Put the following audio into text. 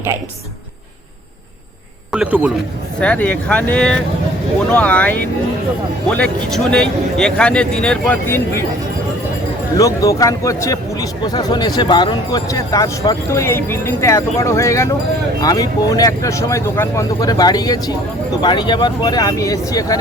Times. একটু বলুন। Sir, এখানে কোনো আইন বলে কিছু নেই। এখানে দিনের পর দিন লোক দোকান করছে, পুলিশ প্রশাসন এসে বারণ করছে, তার সত্ত্বেও এই বিল্ডিংটা এত বড় হয়ে গেল। আমি 12:45টার সময় দোকান বন্ধ করে বাড়ি গেছি। তো বাড়ি যাবার পরে আমি এসছি এখানে।